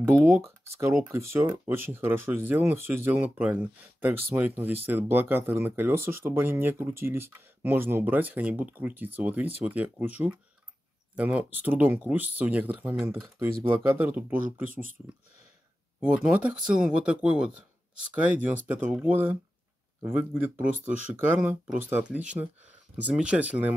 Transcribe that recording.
Блок с коробкой, все очень хорошо сделано, все сделано правильно. Также, смотрите, у нас здесь стоят блокаторы на колеса, чтобы они не крутились. Можно убрать их, они будут крутиться. Вот видите, вот я кручу, и оно с трудом крутится в некоторых моментах. То есть блокаторы тут тоже присутствуют. Вот, ну а так в целом вот такой вот Sky 95-го года. Выглядит просто шикарно, просто отлично. Замечательная.